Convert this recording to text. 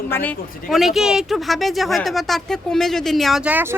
মানে অনেকে একটু ভাবে যে হয়তো বা তার থেকে কমে যদি নেওয়া যায়, আসলে।